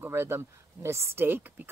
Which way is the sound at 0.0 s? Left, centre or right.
Right.